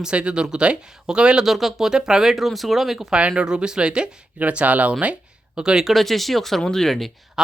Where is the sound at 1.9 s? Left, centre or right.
Centre.